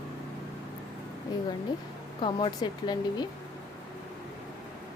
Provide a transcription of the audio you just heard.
ఇదిగోండి కమోడ్ సెట్లు అండి ఇవి.